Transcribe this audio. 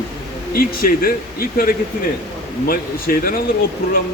İlk şeyde ilk hareketini şeyden alır, o programdan.